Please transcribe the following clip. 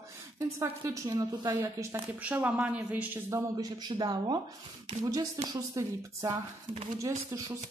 Więc faktycznie no tutaj jakieś takie przełamanie, wyjście z domu by się przydało. 26 lipca. 26.